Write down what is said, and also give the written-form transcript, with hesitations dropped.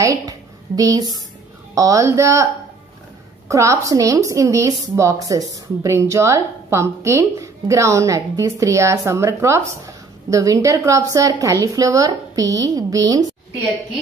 Write these all the crops names in these boxes. Brinjal, pumpkin, groundnut. These three are summer crops. The winter crops are cauliflower, pea, beans. Dear kids.